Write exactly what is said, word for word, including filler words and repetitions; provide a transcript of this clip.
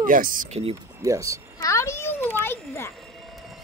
Yes, can you, yes. How do you like that?